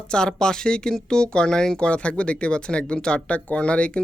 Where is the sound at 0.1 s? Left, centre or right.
Centre.